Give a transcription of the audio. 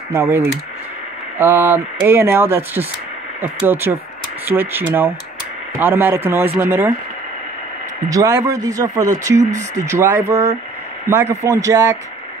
Not really. A and L, that's just a filter switch, you know. Automatic noise limiter. Driver, these are for the tubes, the driver, microphone jack.